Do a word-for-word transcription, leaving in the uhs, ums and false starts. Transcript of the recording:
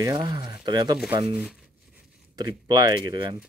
Ya, ternyata bukan triply gitu kan.